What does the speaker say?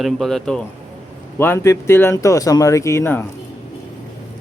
Rin pala to. 150 lang to sa Marikina.